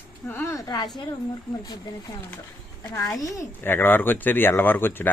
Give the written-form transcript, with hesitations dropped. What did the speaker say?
రాశాడు మురికి మరి పొద్దున్న ఏమందో రాయి. ఎక్కడ వరకు వచ్చాడు? ఎల్ల వరకు వచ్చాడు.